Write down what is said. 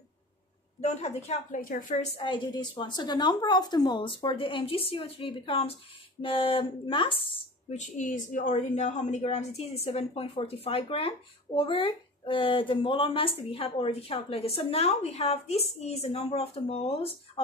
Don't have the calculator. First, I do this one. So the number of the moles for the MgCO3 becomes the mass, which is, you already know how many grams it is, it's 7.45 gram over the molar mass that we have already calculated. So now we have, this is the number of the moles